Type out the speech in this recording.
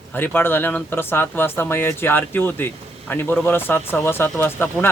हरिपाठ झाल्यानंतर 7 वाजता मैयाची आरती होते आणि बरोबर 7, 7:15 वाजता पुन्हा.